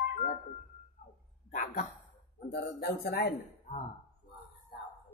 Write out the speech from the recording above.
Berarti gagah. Antara daun selain. Wah, tahu.